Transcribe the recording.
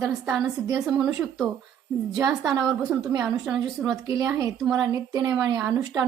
तर स्थानसिद्धी असं म्हणू शकतो. ज्या स्थानावर बसून तुम्ही अनुष्ठानाची सुरुवात केली आहे, तुम्हाला नित्यनेमाने अनुष्ठान.